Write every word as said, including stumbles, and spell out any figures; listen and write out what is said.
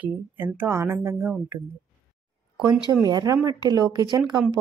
ఎంతో ఆనందంగా ఉంటుంది. కొంచెం ఎర్రమట్టిలో కిచెన్ కంపోస్ట్.